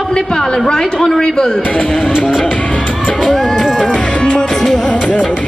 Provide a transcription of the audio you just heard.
Nepal, Right Honorable.